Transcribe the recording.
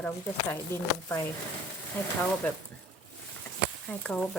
เราก็จะใส่ดินลงไป ให้เขาแบบ